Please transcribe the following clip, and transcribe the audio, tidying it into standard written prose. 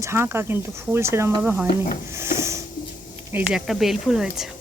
ঝাঁকা, কিন্তু ফুল সেরকমভাবে হয়নি। এই যে একটা বেল ফুল হয়েছে।